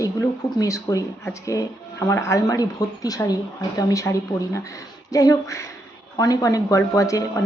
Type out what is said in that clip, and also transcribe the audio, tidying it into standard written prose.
এগুলো খুব মিস করি। আজকে আমার আলমারি ভর্তি শাড়ি, হয়তো আমি শাড়ি পরি না। যাই হোক, অনেক অনেক গল্প আছে।